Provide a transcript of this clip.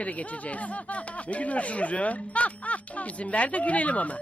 Geçeceğiz. Ne gülüyorsunuz ya? İzin ver de gülelim ama.